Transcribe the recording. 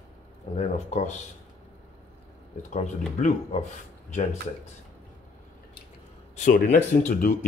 And then of course, it comes to the blue of Genset. So the next thing to do